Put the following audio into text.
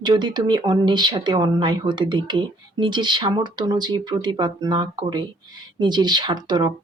যদি তুমি অন্যের সাথে অন্যায় হতে দেখে নিজের সামর্থ্য অনুযায়ী প্রতিবাদ না করে নিজের স্বার্থ রক্ষা।